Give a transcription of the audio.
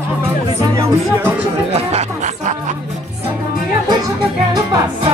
Brésilien aussi, alors. Sai da minha frente que eu quero passar.